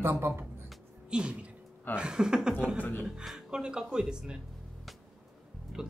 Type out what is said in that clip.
短パンっぽくない。いい意味でね。はい。本当に。これでかっこいいですね。どうです？